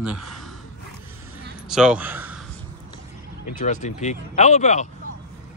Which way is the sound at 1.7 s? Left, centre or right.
Centre.